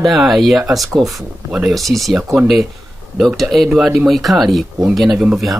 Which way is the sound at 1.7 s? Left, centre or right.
Centre.